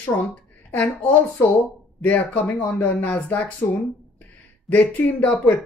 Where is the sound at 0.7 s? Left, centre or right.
Left.